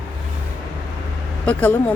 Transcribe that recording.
Bakalım.